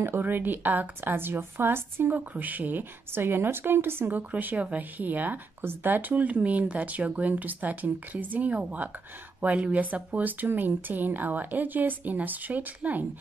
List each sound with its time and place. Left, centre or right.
0.0 s speech: right